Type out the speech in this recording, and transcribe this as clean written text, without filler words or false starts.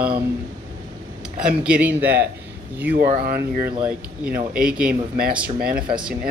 I'm getting that you are on your, like, you know, A game of master manifesting.